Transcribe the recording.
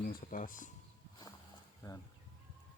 Yung sa taas. Yan.